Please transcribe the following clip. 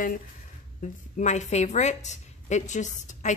My favorite. It just, I